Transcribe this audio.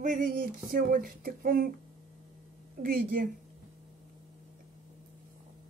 Выглядит все вот в таком виде.